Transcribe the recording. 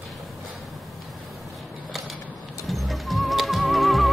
(no speech)